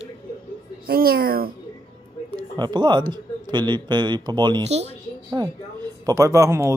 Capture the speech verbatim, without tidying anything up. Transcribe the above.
Não. Vai pro lado. Pra ele ir pra, ir pra bolinha. Aqui? É. Papai vai arrumar outro.